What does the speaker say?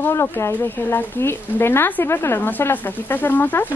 Todo lo que hay de gel aquí. De nada sirve que les muestre las cajitas hermosas.